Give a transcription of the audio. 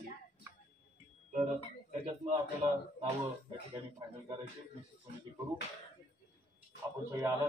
तर त्याच्यातनं आपल्याला नावं त्या ठिकाणी फायनल करायचे, निश्चितपणे ते करू. आपण सगळे आला.